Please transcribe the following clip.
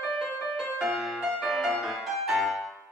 (no speech)